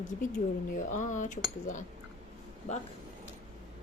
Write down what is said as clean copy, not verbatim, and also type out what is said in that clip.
Gibi görünüyor. Aa, çok güzel. Bak.